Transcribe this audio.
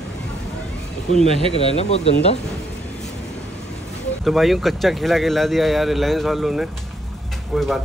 तो कुछ महक रहा है ना बहुत गंदा। तो भाइयों कच्चा केला खिला दिया यार रिलायंस वालों ने, कोई बात।